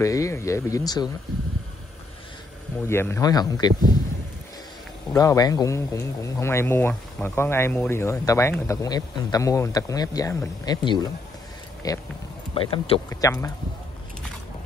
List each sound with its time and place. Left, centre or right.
0.0 s speech: centre
2.9 s speech: centre
5.1 s speech: centre